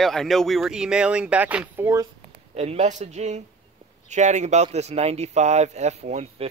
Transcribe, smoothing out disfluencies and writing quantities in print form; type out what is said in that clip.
I know we were emailing back and forth and messaging, chatting about this 95 F-150.